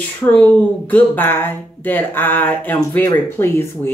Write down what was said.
True Goodbye that I am very pleased with.